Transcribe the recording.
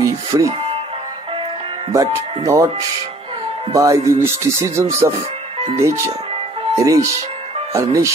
Be free, but not by the mysticisms of nature, race or nation.